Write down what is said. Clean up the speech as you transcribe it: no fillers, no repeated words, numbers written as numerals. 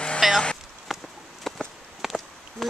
Fail.